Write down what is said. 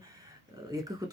яких от.